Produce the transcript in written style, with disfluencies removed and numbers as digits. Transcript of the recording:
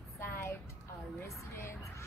Site, our residents.